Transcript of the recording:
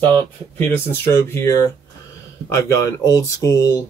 Stomp Peterson strobe here. I've gone old school.